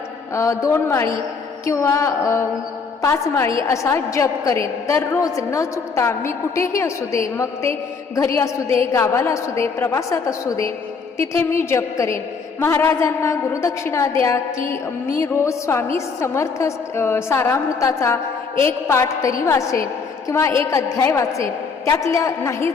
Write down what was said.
2 माळी किंवा 5 माळी असा जप करेन दररोज न चुकता. मी कुठेही असू दे, मग ते घरी असू दे, गावाला असू दे, प्रवासात असू दे, तिथे मी जप करेन. महाराजांना गुरुदक्षिणा द्या की मी रोज स्वामी समर्थ सारामृताचा एक पाठ तरी वाचेन किंवा एक अध्याय वाचेन. त्यातल्या नाही.